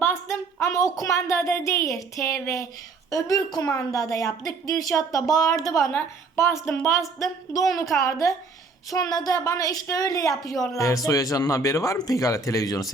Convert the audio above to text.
Bastım ama o kumandada değil. TV öbür kumandada yaptık. Dilşat da bağırdı bana. Bastım bastım donu kaldı. Sonra da bana işte öyle yapıyorlardı. Ersoy Hoca'nın haberi var mı peki hala televizyonu?